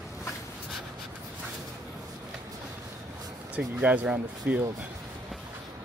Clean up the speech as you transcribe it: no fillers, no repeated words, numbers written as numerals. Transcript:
Take you guys around the field.